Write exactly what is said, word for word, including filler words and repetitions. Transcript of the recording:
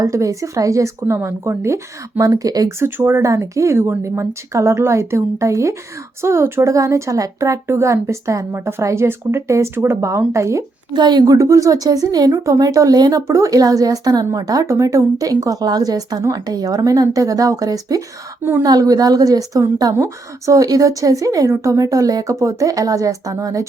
వేసి ఫ్రై చేసుకున్నాం అనుకోండి, మనకి ఎగ్స్ చూడడానికి ఇదిగోండి మంచి కలర్లో అయితే ఉంటాయి. సో చూడగానే చాలా అట్రాక్టివ్గా అనిపిస్తాయి అనమాట. ఫ్రై చేసుకుంటే టేస్ట్ కూడా బాగుంటాయి. ఇంకా ఈ గుడ్డు పులుసు వచ్చేసి నేను టొమాటో లేనప్పుడు ఇలా చేస్తాను అనమాట. టొమాటో ఉంటే ఇంకొకలాగా చేస్తాను. అంటే ఎవరమైనా అంతే కదా, ఒక రెసిపీ మూడు నాలుగు విధాలుగా చేస్తూ ఉంటాము. సో ఇది వచ్చేసి నేను టొమాటో లేకపోతే ఎలా చేస్తాను అనేది.